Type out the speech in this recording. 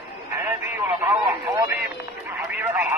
هادي ولا تروح فاضي حبيبك على.